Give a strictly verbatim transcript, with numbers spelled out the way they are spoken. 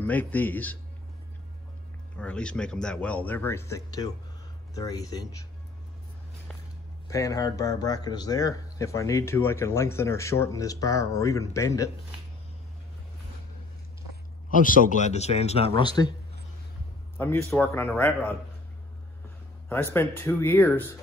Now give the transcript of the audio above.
Make these, or at least make them that well. They're very thick too. They're eighth inch. Panhard bar bracket is there. If I need to, I can lengthen or shorten this bar or even bend it. I'm so glad this van's not rusty. I'm used to working on a rat rod. And I spent two years.